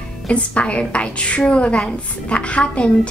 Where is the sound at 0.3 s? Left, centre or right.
Left.